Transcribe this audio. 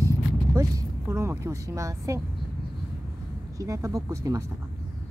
よし、ポロンは今日しません。日向ぼっこしてましたが。